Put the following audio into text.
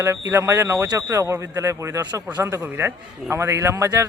ইলামবাজার নবচক্রের অপর বিদ্যালয়ের পরিদর্শক প্রশান্ত কবিরাজ। আমাদের ইলামবাজার